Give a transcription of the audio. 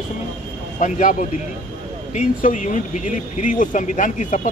में पंजाब और दिल्ली 300 यूनिट बिजली फ्री, वो संविधान की शपथ।